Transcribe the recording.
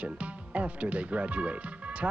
After they graduate.